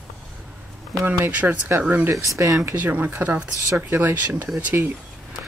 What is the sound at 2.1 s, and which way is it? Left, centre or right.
Speech, right.